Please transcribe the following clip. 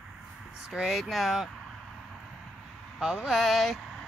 Straighten out. All the way.